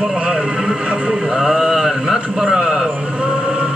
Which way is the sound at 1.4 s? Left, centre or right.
Centre.